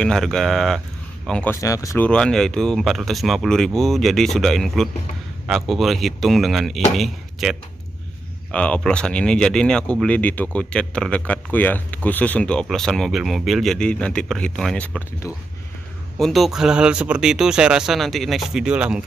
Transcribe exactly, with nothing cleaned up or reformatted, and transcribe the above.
Harga ongkosnya keseluruhan yaitu empat ratus lima puluh ribu, jadi sudah include aku hitung dengan ini cat uh, oplosan ini. Jadi ini aku beli di toko cat terdekatku ya, khusus untuk oplosan mobil-mobil. Jadi nanti perhitungannya seperti itu. Untuk hal-hal seperti itu saya rasa nanti next video lah mungkin.